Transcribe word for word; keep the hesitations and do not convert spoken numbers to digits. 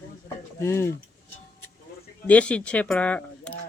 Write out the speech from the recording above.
હમ દેશી જ છે, પણ આ.